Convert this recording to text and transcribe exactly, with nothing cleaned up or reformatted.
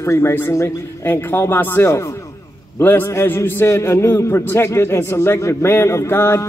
Freemasonry and call myself blessed, as you said, a new protected and selected man of God.